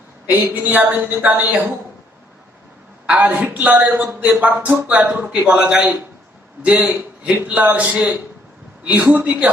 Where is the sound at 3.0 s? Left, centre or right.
Right.